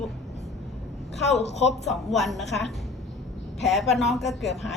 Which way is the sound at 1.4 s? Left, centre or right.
Left.